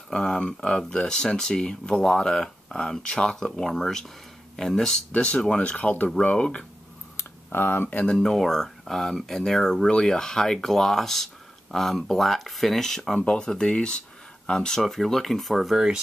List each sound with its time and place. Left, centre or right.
0.1 s speech: centre
5.1 s speech: left
7.2 s tick: left
8.2 s speech: centre
14.8 s speech: centre